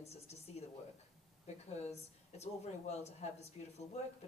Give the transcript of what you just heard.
To see the work, because it's all very well to have this beautiful work, but